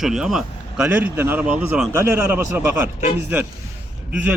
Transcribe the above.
Oluyor ama galeriden araba aldığı zaman galeri arabasına bakar, temizler, düzel.